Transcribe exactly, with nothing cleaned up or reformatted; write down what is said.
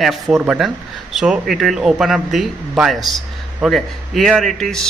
F four button, so it will open up the BIOS. Okay, here it is.